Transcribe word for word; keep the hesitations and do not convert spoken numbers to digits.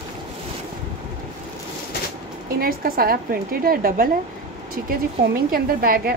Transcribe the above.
Inner इसका सारा printed है, डबल है, ठीक है जी। फोमिंग के अंदर बैग है।